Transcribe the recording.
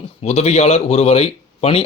உதவியாளர் ஒருவரை பணி